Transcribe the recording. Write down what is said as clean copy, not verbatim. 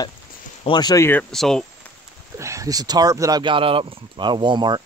I want to show you here. So it's a tarp that I've got out of Walmart.